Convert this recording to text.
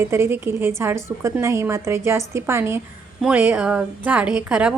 तरी देखील हे झाड सुकत नाही, मात्र जास्ती पाणीमुळे झाड हे खराब.